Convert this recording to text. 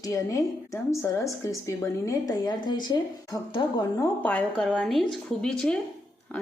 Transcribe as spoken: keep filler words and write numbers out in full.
અને એકદમ સરસ ક્રિસ્પી બનીને તૈયાર થઈ છે. ફક્ત ગોળનો પાયો કરવાની જ ખૂબી છે.